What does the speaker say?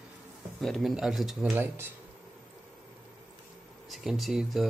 Wait a minute, I'll switch off the light. As you can see, the